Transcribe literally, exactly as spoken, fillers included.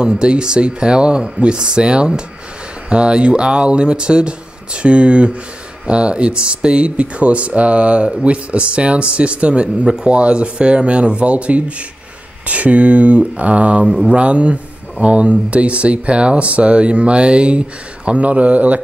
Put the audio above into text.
On D C power with sound. Uh, you are limited to uh, its speed because uh, with a sound system it requires a fair amount of voltage to um, run on D C power. So you may, I'm not an